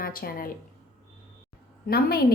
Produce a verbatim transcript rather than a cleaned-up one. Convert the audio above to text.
Channel. நம்ம இன்னைக்கு.